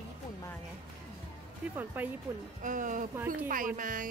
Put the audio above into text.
ญี่ปุ่นมาไง พี่ฝนไปญี่ปุ่น เออเพิ่งไปมา